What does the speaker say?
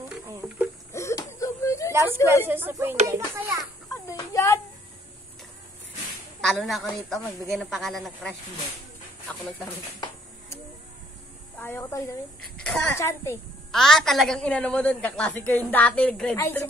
Ayan. Last questions na po yun, guys. Ano yan? Talo na ako rito, magbigay ng pangalan ng crush mo. Ako nagsabi. Ayaw ko tayo sabihin. Chante. Ah, talagang inano mo doon. Kaklase ko yung dati, grade Ay, 3.